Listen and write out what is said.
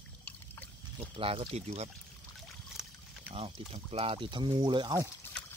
ปลาก็ติดอยู่ครับ เอาติดทั้งปลาติดทั้งงูเลยเอา